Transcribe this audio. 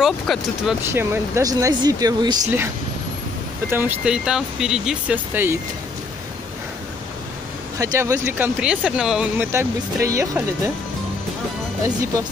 Пробка тут вообще, мы даже на зипе вышли. Потому что и там впереди все стоит. Хотя возле компрессорного мы так быстро ехали, да? А зипов.